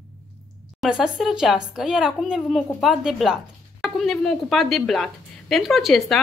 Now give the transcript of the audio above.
Am lăsat să se răcească, iar acum ne vom ocupa de blat. Acum ne vom ocupa de blat. Pentru acesta